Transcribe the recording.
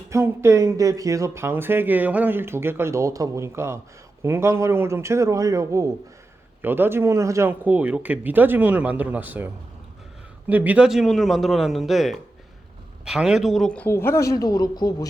10평대인데 비해서 방 3개에 화장실 2개까지 넣었다 보니까 공간 활용을 좀 최대로 하려고 여닫이문을 하지 않고 이렇게 미닫이문을 만들어 놨어요. 근데 미닫이문을 만들어 놨는데 방에도 그렇고 화장실도 그렇고.